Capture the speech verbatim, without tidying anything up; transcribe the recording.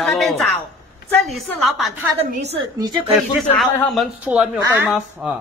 那边找，这里是老板他的名字，你就可以去找。开他们出来没有带 mask 啊。